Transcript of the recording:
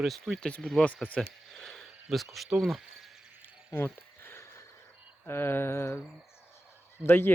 Користуйтесь, будь ласка, це безкоштовно. От. Дає.